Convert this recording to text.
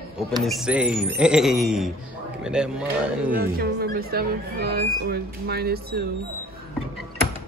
Open the save. Hey, give me that money. I can't remember 7 plus or -2.